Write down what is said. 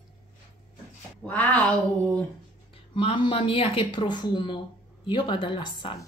Wow! Mamma mia che profumo! Io vado all'assaggio.